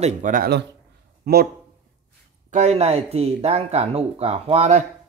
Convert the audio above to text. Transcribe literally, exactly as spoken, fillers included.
Đỉnh quá đã luôn. Một cây này thì đang cả nụ cả hoa đây.